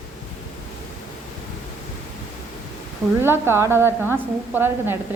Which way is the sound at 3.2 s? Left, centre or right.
Centre.